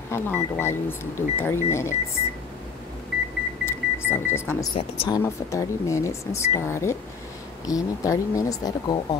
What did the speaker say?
How long do I usually do? 30 minutes. So we're just going to set the timer for 30 minutes and start it. And in 30 minutes, that'll go